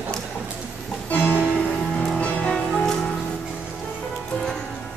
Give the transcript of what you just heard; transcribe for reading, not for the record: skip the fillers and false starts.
(no speech)